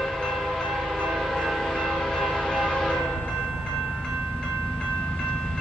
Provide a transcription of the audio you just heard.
(no speech)